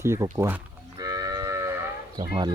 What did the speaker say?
ทีกว่าๆ ก็ฮอด